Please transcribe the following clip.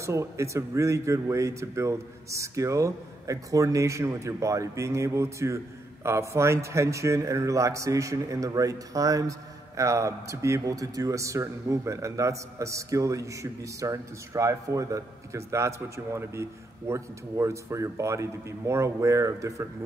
So it's a really good way to build skill and coordination with your body, being able to find tension and relaxation in the right times to be able to do a certain movement. And that's a skill that you should be starting to strive for, because that's what you want to be working towards for your body to be more aware of different movements.